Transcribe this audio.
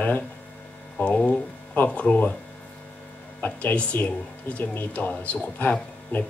ของครอบครัว ปัจจัยเสี่ยงที่จะมีต่อสุขภาพใน